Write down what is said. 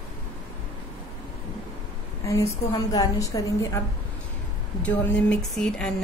And इसको हम garnish करेंगे अब जो हमने mix seed and.